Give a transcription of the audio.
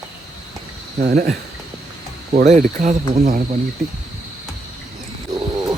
ഞാൻ കുട എടുക്കാതെ പോകുന്നതാണ് പണി കിട്ടി.